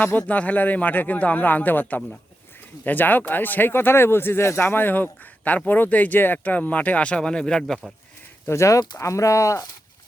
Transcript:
মহাব্বত না থাকলে আর এই মাঠে কিন্তু আমরা আনতে পারতাম না। যাই হোক, আর সেই কথাটাই বলছি যে জামাই হোক, তারপরেও তো এই যে একটা মাঠে আসা মানে বিরাট ব্যাপার। তো যাই হোক, আমরা।